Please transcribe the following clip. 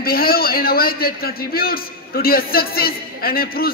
Behave in a way that contributes to their success and improves.